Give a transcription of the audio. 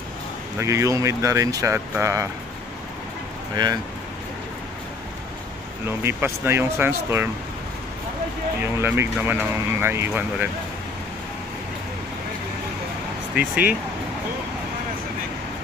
Nag-humid na rin siya at ayan. Lumipas na yung sandstorm. Yung lamig naman ang naiwan ulit. Stacy?